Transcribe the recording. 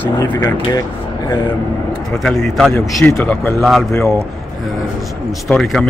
Significa che Fratelli d'Italia è uscito da quell'alveo storicamente.